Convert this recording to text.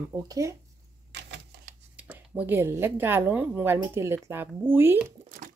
Ok. Mwen gen lèt galon, mwen pral mete lèt la bouyi.